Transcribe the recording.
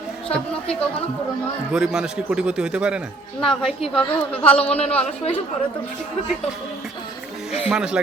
স্বপ্ন কি কখনো পূরণ হয়? গরিব মানুষ কি কোটিপতি হইতে পারে না? না ভাই, কিভাবে হবে? ভালো মনের মানুষ হইলে পরে তো কোটিপতি হবে। মানুষ।